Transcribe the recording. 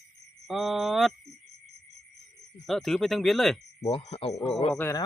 ป๊าด เออ ถือไปทั้งเบ็ดเลย บ่ เอา เอาออกเลยนะ